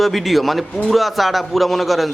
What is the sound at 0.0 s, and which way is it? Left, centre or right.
A man's voice, centre.